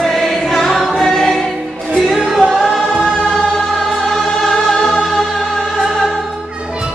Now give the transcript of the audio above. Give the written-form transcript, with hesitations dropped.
How great you are.